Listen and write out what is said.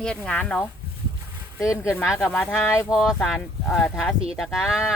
เฮ็ดงานเนาะ ตื่นขึ้นมาก็มาทายพ่อสารทาสีตะกร้า